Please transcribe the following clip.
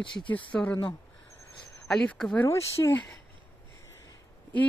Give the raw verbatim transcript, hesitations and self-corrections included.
Идти в сторону оливковой рощи. И